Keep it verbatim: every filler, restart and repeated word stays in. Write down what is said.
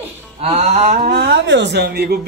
Ah, meus amigos.